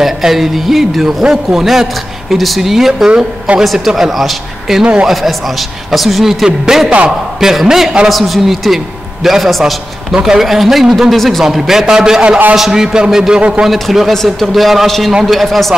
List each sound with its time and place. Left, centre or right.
0.0 s a man's voice: centre
3.1 s speech: centre
3.6 s speech: centre
6.4 s a man's voice: centre